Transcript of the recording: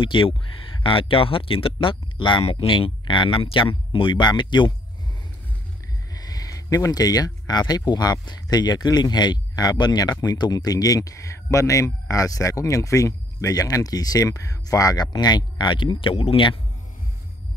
Triệu cho hết diện tích đất là 1.513 m². Nếu anh chị thấy phù hợp thì cứ liên hệ bên nhà đất Nguyễn Tùng Tiền Giang. Bên em sẽ có nhân viên để dẫn anh chị xem và gặp ngay chính chủ luôn nha.